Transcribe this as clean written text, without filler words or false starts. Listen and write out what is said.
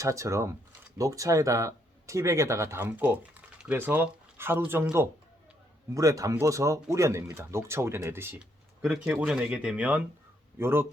차처럼 녹차에다 티백에다가 담고 그래서 하루 정도 물에 담궈서 우려냅니다. 녹차 우려내듯이. 그렇게 우려내게 되면 요렇게.